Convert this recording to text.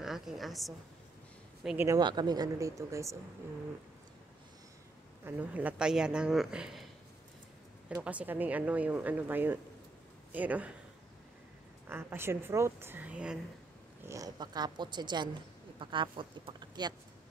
Aking aso. May ginawa kaming ano dito, guys. Oh, yung ano, lataya ng ano kasi kaming ano, yung ano ba yun, passion fruit. Ayan. Kaya ipakapot siya dyan. Ipakapot, ipakakyat.